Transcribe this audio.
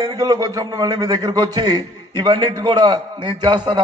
ఎన్నికల్లోకి వచ్చినప్పుడు మళ్ళీ మీ దగ్గరికి వచ్చి ఇవన్నిటి కూడా నేను చేస్తాను.